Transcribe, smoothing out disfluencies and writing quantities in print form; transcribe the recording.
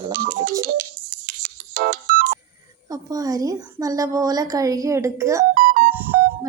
വെള്ളം കുടിച്ചു. അപ്പോൾ അരി നല്ലപോലെ കഴുകിയെടുക്കുക.